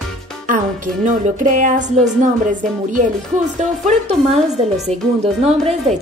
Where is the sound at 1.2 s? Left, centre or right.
Right.